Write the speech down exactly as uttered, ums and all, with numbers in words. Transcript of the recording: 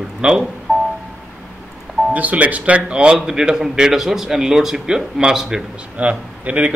Now this will extract all the data from data source and loads it to your master database. Uh, any.